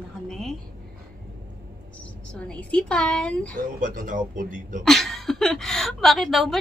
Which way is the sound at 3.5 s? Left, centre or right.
Right.